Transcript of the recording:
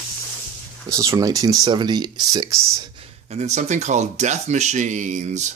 This is from 1976. And then something called Death Machines.